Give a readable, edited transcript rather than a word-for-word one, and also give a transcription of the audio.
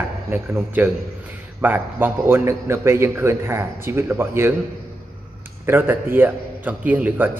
នៅក្នុងជើង។ បាទ បងប្អូន នៅពេលយើងឃើញថាជីវិតរបស់យើងត្រូវតែទាចង្គៀងឬក៏